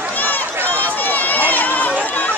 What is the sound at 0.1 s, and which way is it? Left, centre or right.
Run, left.